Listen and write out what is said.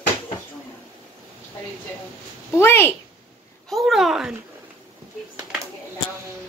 I do too. Wait! Hold on. Keeps it from getting down.